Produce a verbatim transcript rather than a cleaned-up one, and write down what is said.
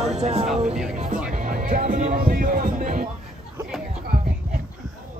Stop and be like, it's fun.